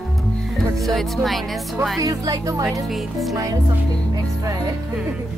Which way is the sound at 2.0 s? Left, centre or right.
Right.